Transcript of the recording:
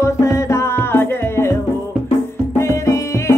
सदा जय हो। तेरी।